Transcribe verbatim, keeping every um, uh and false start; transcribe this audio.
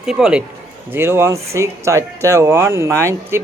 Triple eight zero one six চারটা one nine.